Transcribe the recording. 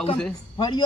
આવું છે. ફળિયો.